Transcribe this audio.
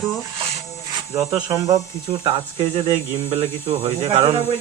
যত সম্ভব কিছু টাচ খেয়েছে দিয়ে গিম্বেলে কিছু হয়েছে, কারণ।